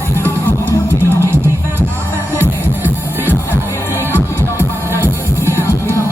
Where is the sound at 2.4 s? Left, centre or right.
Right.